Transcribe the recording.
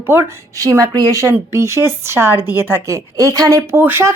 উপর সীমা ক্রিয়েশন বিশেষ ছাড় দিয়ে থাকে। এখানে পোশাক।